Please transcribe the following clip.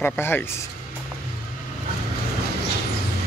Própria raiz.